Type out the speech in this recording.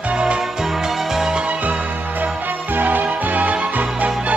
(no speech)